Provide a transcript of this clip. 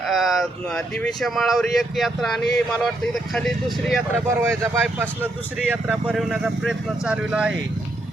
दिवीच्या माळावर एक यात्रा आणि मला वाटतं इथं खाली दुसरी यात्रा भरवायचा, बायपासला दुसरी यात्रा भरवण्याचा प्रयत्न चालवला आहे.